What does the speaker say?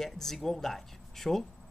É desigualdade. Show?